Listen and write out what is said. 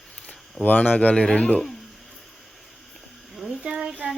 వాన గాలి రెండు.